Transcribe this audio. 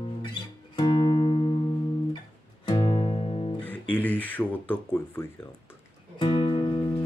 Или еще вот такой вариант.